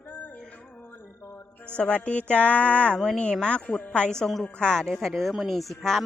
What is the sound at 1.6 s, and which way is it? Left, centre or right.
A woman's voice, centre.